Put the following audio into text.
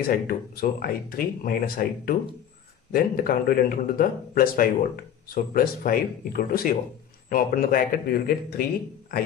Is I2. So I3 minus I2, then the current will enter into the plus 5 volt. So plus 5 equal to 0. Now open the bracket, we will get 3